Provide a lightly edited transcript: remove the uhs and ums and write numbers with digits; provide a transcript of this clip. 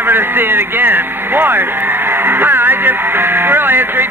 Never to see it again. Why? I just really, it's